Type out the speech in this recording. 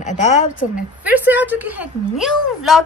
आदाब। तो मैं फिर से आ चुकी हूँ एक न्यू व्लॉग।